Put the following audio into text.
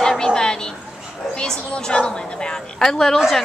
Everybody. He's a little gentleman about it. A little gentleman.